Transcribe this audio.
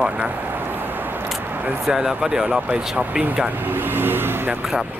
ก่อนนะ นะจ๊ะแล้วก็เดี๋ยวเราไปช้อปปิ้งกัน นะครับ